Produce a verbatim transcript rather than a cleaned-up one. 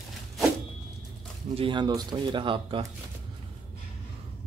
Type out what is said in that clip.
जी हाँ दोस्तों, ये रहा आपका।